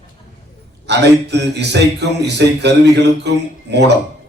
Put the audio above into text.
அனைத்து இசைக்கும் இசை கருவிகளுக்கும் மூலம்.